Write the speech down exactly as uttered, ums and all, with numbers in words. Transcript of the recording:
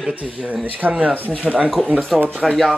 Bitte hier hin. Ich kann mir das nicht mit angucken. Das dauert drei Jahre.